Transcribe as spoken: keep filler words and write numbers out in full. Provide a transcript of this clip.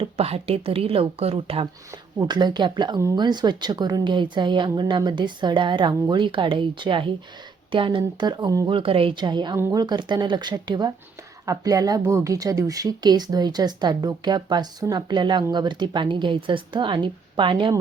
पहाटे तरी लवकर उठा. उठलं की आपलं अंगण स्वच्छ करून घ्यायचं आहे. अंगणामध्ये सडा रांगोळी काढायची आहे. त्यानंतर अंघोळ करायची आहे. अंघोळ करताना लक्षात ठेवा, आपल्याला भोगीच्या दिवशी केस धुवायचे असतात. डोक्यापासून आपल्याला अंगावरती पाणी घ्यायचं असतं आणि पाण्यामध्ये.